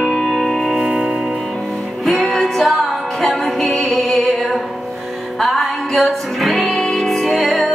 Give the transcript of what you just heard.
You don't come here, I'm going to meet you.